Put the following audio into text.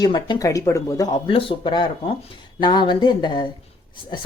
மட்டும் கடிபடும் போது அவ்வளோ சூப்பராக இருக்கும். நான் வந்து இந்த